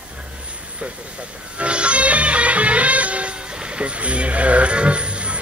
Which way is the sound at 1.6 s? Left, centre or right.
Right.